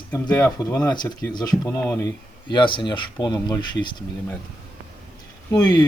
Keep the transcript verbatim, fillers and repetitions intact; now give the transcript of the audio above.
М Д Ф у дванадцять зашпонований ясеня шпоном нуль шість міліметрів. Ну і